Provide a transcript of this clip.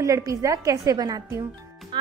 कुल्हड़ पिज़्ज़ा कैसे बनाती हूँ।